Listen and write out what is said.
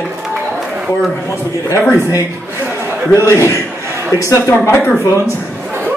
Or once we get everything, really, except our microphones.